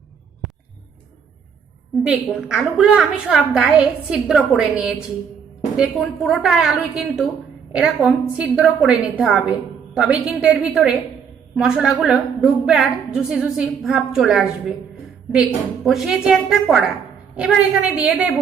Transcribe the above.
দেখুন, আলুগুলো আমি সব গায়ে ছিদ্র করে নিয়েছি। দেখুন, পুরোটা আলুই কিন্তু এরকম ছিদ্র করে নিতে হবে, তবেই কিন্তু এর ভিতরে মশলাগুলো ঢুকবে আর জুসি জুসি ভাব চলে আসবে। দেখুন, বসিয়েছি একটা কড়া। এবার এখানে দিয়ে দেব।